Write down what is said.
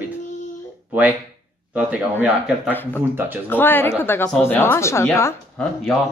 Povej, to tega bom ja, ker tak bunta čez Kaj je rekel, da ga poznaš, ali kaj? Ha? Ja.